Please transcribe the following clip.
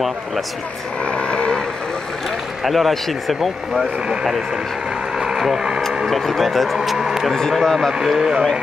Pour la suite. Alors Rachid, c'est bon? Ouais, c'est bon. Allez, salut. Bon, tu as truc en tête. N'hésite pas à m'appeler. Ouais.